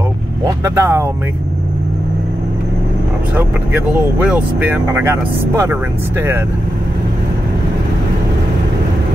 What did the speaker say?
Wanting to die on me. I was hoping to get a little wheel spin, but I got a sputter instead.